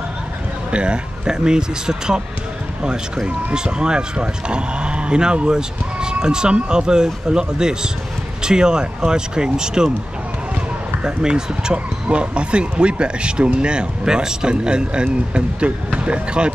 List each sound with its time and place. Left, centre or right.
0.7 s speech: right
11.1 s speech: centre